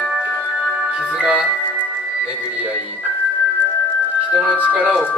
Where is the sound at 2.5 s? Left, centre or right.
Right.